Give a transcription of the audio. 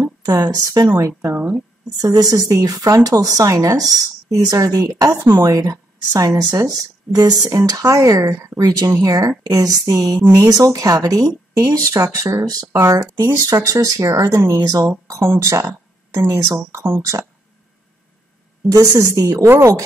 The sphenoid bone. So this is the frontal sinus. These are the ethmoid sinuses. This entire region here is the nasal cavity. These structures here are the nasal concha, the nasal concha. This is the oral